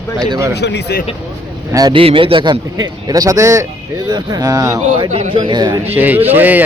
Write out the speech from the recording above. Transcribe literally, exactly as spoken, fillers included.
খাইতে পারেন। হ্যাঁ, ডিম এই দেখেন, এটার সাথে, হ্যাঁ, হ্যাঁ, সেই সেই।